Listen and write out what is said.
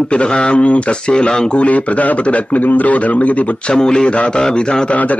पितः तस्ये लाङ्गूले प्रजापतिरग्निरिन्द्रो धर्मयति पुच्छमूले धाता विधाता च।